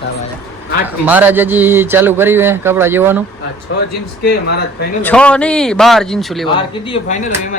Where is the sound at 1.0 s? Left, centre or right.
Centre.